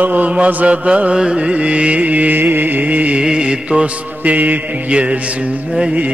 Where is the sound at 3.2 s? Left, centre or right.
Centre.